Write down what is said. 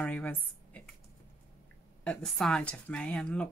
Was at the side of me, and look